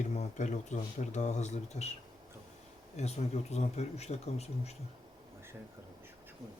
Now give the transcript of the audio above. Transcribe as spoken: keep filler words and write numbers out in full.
yirmi amper ile otuz amper daha hızlı biter. Tabii. En sonki otuz amper üç dakika mı sürmüştü? Aşağı yukarı üç buçuk muydu?